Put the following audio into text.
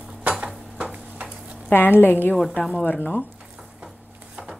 பேனில் எங்கேயும் ஒட்டாமல் வரணும்.